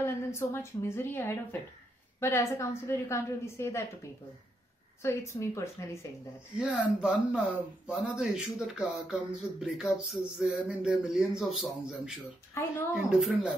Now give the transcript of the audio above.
And then so much misery ahead of it. But as a counselor, you can't really say that to people. So it's me personally saying that. Yeah, and one other issue that comes with breakups is, I mean, there are millions of songs, I'm sure. I know. In different languages.